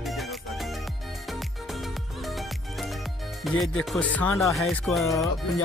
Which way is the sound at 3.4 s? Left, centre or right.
Centre.